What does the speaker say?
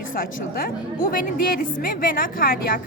Açıldı. Bu venin diğer ismi vena cardiaca.